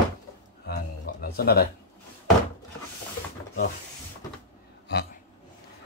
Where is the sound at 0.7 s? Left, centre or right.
Left.